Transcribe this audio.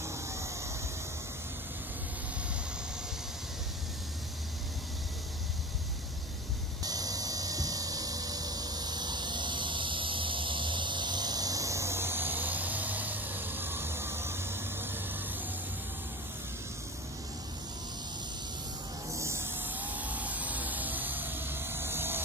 (no speech)